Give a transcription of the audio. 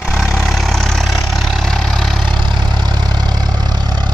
(no speech)